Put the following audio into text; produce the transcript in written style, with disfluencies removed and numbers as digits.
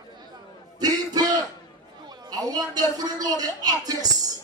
People, I wonder if you know the artist.